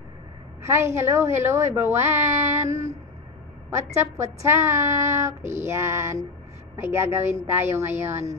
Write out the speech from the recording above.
Hi, hello, hello everyone! What's up, what's up? Ayan, may gagawin tayo ngayon.